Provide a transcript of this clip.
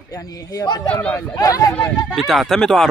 يعني هي بتطلع الأداء اللي جواك. بتعتمدوا على.